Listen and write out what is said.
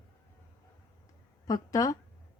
फक्त.